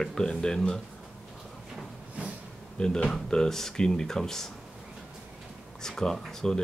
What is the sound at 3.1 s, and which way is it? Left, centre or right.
Speech, centre.